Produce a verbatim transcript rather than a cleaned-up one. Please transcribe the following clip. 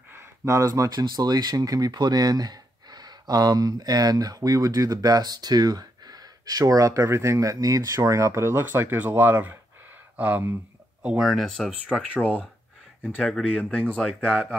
Not as much insulation can be put in. Um, and we would do the best to shore up everything that needs shoring up, but it looks like there's a lot of um, awareness of structural integrity and things like that.